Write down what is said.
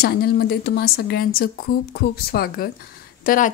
चॅनलमध्ये तुम्हा सगळ्यांचं खूप खूप स्वागत. तर.